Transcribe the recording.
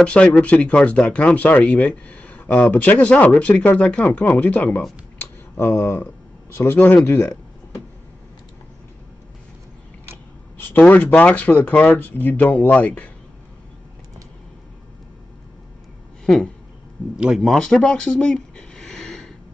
Website, ripcitycards.com. Sorry, eBay. But check us out, ripcitycards.com. Come on, what are you talking about? So let's go ahead and do that. Storage box for the cards you don't like. Like monster boxes, maybe?